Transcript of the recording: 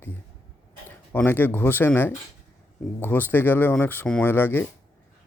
দিয়ে। অনেকে ঘষে নেয়, ঘষতে গেলে অনেক সময় লাগে।